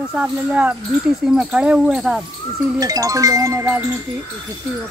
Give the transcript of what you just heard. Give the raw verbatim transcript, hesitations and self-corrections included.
साहब ले लिया B T C में खड़े हुए साहब, इसीलिए ठाकुर लोगों ने राजनीति इकट्ठी।